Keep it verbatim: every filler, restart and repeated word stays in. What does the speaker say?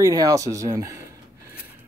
Greenhouse is in